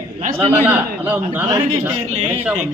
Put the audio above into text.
ಅಲ್ಲ, ಅಲ್ಲ, ಅಲ್ಲ, ಒಂದು ನಾನು ಹೇಳ್ತೀನಿ, ಗಣೇಶ, ಒಂದು.